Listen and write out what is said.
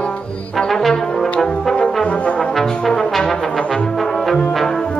(no speech)